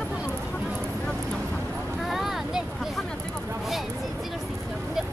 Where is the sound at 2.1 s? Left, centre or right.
Centre.